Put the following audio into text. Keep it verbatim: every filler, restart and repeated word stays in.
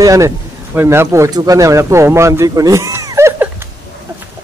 ने भाई मैं पहुंच चुका नहीं, मैं भौ मानदी को नहीं।